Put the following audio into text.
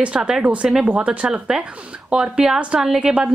Test आता है डोसे में, बहुत अच्छा लगता है। और प्याज डालने के बाद।